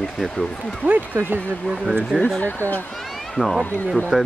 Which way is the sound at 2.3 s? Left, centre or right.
Left.